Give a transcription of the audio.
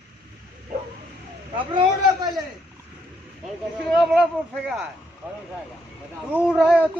कपड़ा उठा पहले, किसी का कपड़ा फेंका है? तू उठाया।